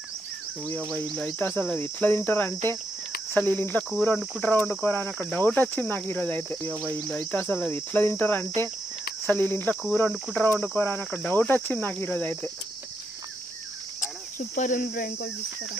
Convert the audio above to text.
వీళ్ళు అయితే అసలు అది ఎట్లా తింటారు అంటే అసలు వీళ్ళ ఇంట్లో కూర వండుకుంటారా వండుకోరా అని ఒక డౌట్ వచ్చింది నాకు ఈరోజు అయితే. వీళ్ళు అయితే అసలు అది ఎట్లా తింటారు అంటే అసలు వీళ్ళ ఇంట్లో కూర వండుకుంటారా వండుకోరా అని ఒక డౌట్ వచ్చింది నాకు ఈరోజు అయితే. సూపర్ ఉంది బ్రో, ఇంకోటి తీస్తారా?